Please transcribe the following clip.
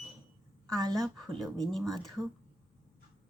আলাপ হলো বেণীমাধব।